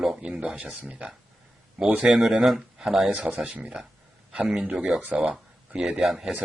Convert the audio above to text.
인도하셨습니다. 모세의 노래는 하나의 서사시입니다. 한 민족의 역사와 그에 대한 해석.